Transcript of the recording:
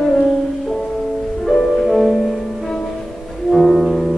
(no speech)